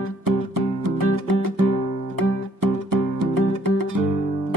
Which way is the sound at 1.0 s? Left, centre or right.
Right.